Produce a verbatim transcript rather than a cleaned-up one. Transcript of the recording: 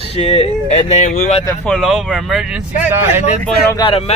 Shit. And then we want to pull over, emergency stop, and this boy don't got a mask.